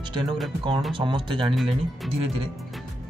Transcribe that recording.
Stenography କ'ଣ ସମସ୍ତେ ଜାଣିଲେଣି ଧୀରେ ଧୀରେ।